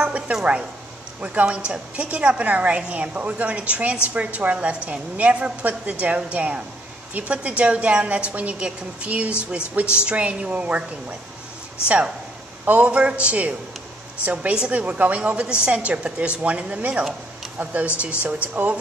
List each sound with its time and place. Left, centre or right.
0.0 s a sound: right
1.2 s a woman's voice: right
12.6 s a woman's voice: right